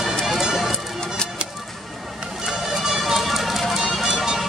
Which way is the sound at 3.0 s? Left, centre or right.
Centre.